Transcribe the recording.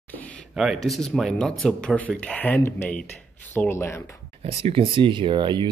Alright, this is my not so perfect handmade floor lamp. As you can see here, I